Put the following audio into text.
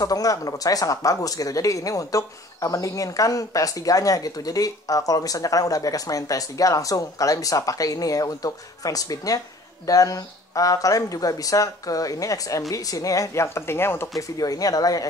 Atau enggak? Menurut saya sangat bagus gitu. Jadi ini untuk mendinginkan PS3-nya gitu. Jadi kalau misalnya kalian udah beres main PS3, langsung kalian bisa pakai ini ya untuk fan speed-nya. Dan kalian juga bisa ke ini XMB sini ya. Yang pentingnya untuk di video ini adalah yang